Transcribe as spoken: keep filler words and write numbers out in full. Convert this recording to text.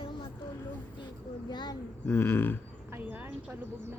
Matulog dito dyan. Mm. Ayan, palubog na.